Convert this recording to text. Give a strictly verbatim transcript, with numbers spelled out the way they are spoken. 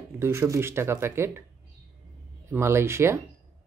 দুইশো বিশ টাকা প্যাকেট, মালয়েশিয়া।